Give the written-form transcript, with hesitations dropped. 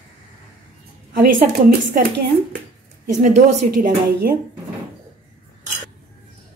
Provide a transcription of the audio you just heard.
अब ये सबको मिक्स करके हम इसमें 2 सीटी लगाएंगे।